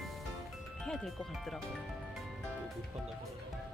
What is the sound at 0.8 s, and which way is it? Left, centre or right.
Speech, centre.